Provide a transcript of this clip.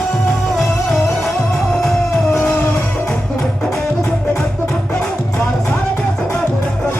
ముద్దు పెట్టుకోని గుండె కత్తుకుంటాము, సార సార చేసి.